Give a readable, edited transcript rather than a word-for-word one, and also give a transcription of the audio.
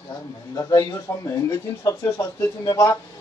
यार महेंद्र दाई, यो सब महंगे छिन, सबसे सस्ते छिन मेरे पास।